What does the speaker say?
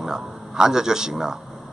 了，含着就行了。